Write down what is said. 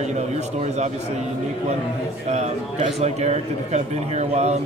You know, your story is obviously a unique one. Guys like Eric that have kind of been here a while and